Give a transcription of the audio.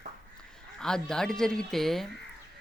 ఆ దాడి జరిగితే.